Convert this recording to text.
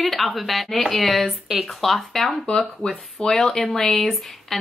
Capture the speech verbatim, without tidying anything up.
Alphabet. It is a cloth-bound book with foil inlays and